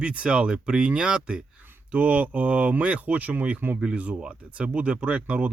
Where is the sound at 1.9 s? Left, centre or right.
Right.